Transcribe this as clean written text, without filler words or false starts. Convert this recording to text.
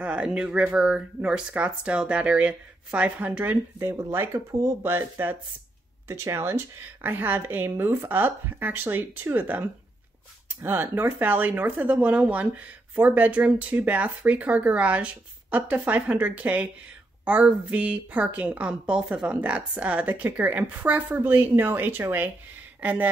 New River, North Scottsdale, that area, 500. They would like a pool, but that's the challenge. I have a move up, actually two of them, North Valley, north of the 101, 4 bedroom, 2 bath, 3 car garage, up to 500K, RV parking on both of them. That's the kicker, and preferably no HOA. And then